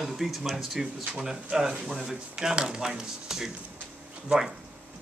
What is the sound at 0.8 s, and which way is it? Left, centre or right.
Speech, centre.